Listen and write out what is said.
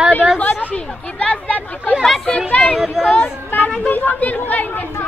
Others. He does that because but he still going.